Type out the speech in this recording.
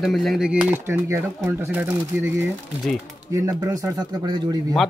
मिल जाएंगे। देखिए ये स्टैंड की item, counter से आइटम होती है। देखिए जी, ये 90 7.5 का पड़ेगा जोड़ी भी।